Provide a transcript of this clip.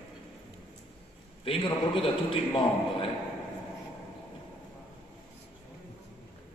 Vengono proprio da tutto il mondo, eh.